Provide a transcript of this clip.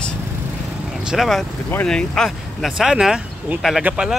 Maraming salamat. Good morning. Na sana, kung talaga pala.